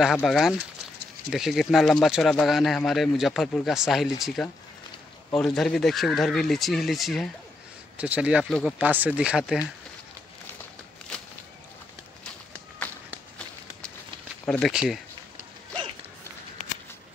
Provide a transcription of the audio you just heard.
रहा बागान, देखिए कितना लंबा चौड़ा बागान है हमारे मुजफ्फरपुर का शाही लीची का। और उधर भी देखिए, उधर भी लीची ही लीची है। तो चलिए आप लोगों को पास से दिखाते हैं। और देखिए।